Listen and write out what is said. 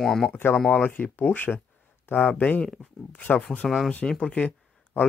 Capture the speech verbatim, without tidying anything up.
Aquela mola que puxa, tá bem, sabe, funcionando assim, porque a hora